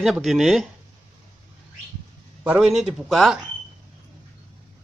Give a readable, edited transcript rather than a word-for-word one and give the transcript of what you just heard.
Begini, baru ini dibuka.